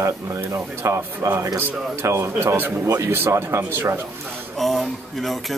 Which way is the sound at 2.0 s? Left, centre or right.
Right.